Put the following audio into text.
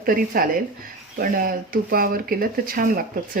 तरी चालेल, पण तुपावर केलं तर छान लागतं.